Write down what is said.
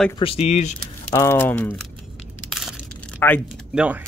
Like Prestige. I don't.